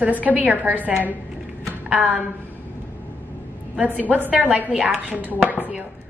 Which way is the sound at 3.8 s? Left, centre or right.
Right.